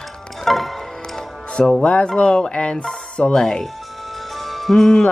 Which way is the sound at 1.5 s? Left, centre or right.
Left.